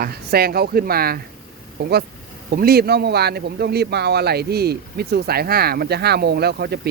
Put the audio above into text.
แซงเขาขึ้นมา ผมรีบเนาะเมื่อวานเนี่ยผมต้องรีบมาเอาอะไรที่มิตซูสาย5มันจะ5 โมงแล้วเขาจะปิด